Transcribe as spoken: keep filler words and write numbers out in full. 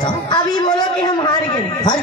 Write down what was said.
अभी बोलो कि हम हार गए। हार।